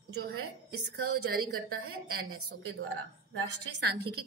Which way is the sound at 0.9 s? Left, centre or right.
Right.